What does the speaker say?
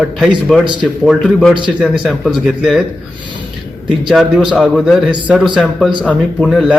28 बर्ड्सचे, poultry बर्ड्सचे त्यांनी samples घेतले आहेत. 3-4 दिवस अगोदर हे सर्व सॅम्पल्स आम्ही पुणे लॅब.